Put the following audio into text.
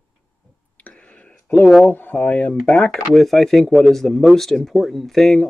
Hello all, I am back with, I think, what is the most important thing